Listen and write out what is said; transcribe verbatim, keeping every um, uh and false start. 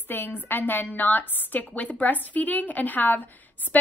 Things and then not stick with breastfeeding and have spent